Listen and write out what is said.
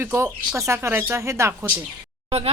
Pico कसा करायचा हे दाखवते. बघा.